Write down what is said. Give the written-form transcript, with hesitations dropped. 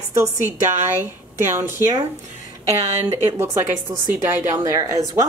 Still see dye down here, and it looks like I still see dye down there as well.